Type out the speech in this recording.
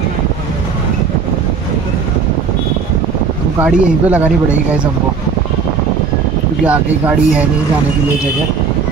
तो गाड़ी यहीं पे लगानी पड़ेगी गाइस हमको, क्योंकि आगे गाड़ी है नहीं जाने के लिए जगह।